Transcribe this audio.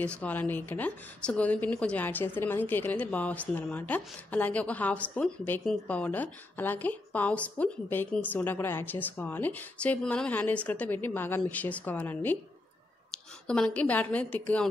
తీసుకోవాలండి ఇక్కడ. సో గోధుమ పిండి కొంచెం యాడ్ చేస్తేనే మనకి కేక్ అనేది బాగా వస్తుంది అనమాట. అలాగే ఒక half spoon baking powder, అలాగే పావు spoon baking soda కూడా యాడ్ చేసుకోవాలి. సో ఇప్పుడు మనం హ్యాండ్ విస్కర్తో వీటిని బాగా మిక్స్ చేసుకోవాలండి. సో మనకి బ్యాటర్ అనేది థిక్గా.